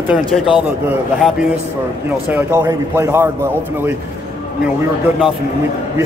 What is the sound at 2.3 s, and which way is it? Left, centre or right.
Speech, centre.